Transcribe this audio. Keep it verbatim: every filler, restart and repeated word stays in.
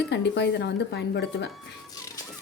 கண்டிப்பாக இதை நான் வந்து பயன்படுத்துவேன்.